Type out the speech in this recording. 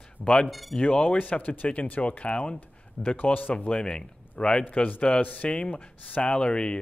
But you always have to take into account the cost of living, right? Because the same salary